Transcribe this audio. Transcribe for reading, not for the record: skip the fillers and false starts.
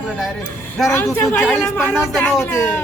Direct घरात घुसून 40-50 जण होते.